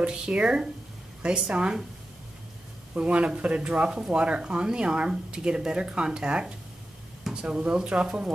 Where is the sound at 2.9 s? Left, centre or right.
Centre.